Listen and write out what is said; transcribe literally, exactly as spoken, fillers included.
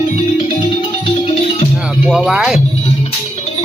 อ่ากลัวไว้